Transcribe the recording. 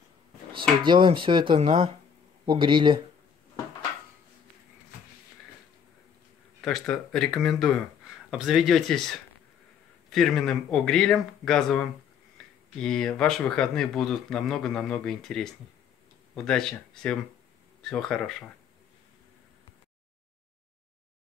Все, делаем все это на огриле. Так что рекомендую. Обзаведетесь фирменным огрилем газовым, и ваши выходные будут намного-намного интереснее. Удачи, всем всего хорошего.